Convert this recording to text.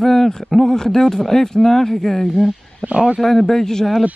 Nog een gedeelte van Eefde nagekeken. Alle kleine beetjes helpen.